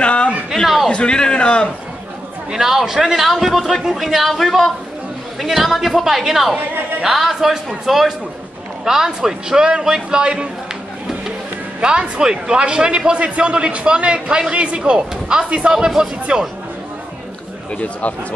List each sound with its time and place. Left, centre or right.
0.0 s a sound: left
0.8 s a man's voice: left
2.5 s a man's voice: centre
11.8 s a man's voice: right
17.7 s speech: left